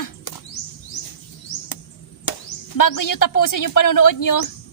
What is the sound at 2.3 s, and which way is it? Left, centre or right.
Chop, left.